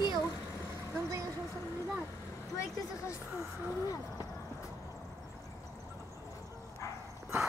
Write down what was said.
Eu não tenho responsabilidade. Tu é que tens a responsabilidade.